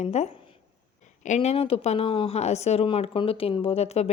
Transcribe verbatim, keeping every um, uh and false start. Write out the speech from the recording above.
ಎಣ್ಣೆನೋ ತುಪ್ಪನೋ serve ಮಾಡಿಕೊಂಡು ತಿನ್ಬೋದು ಅಥವಾ.